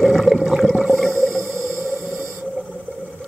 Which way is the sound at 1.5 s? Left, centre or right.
Right.